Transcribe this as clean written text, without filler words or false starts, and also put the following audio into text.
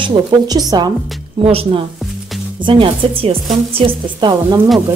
Прошло полчаса, можно заняться тестом. Тесто стало намного